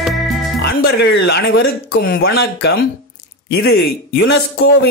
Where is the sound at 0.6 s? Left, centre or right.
Left.